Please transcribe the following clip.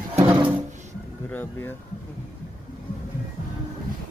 Grabe ah.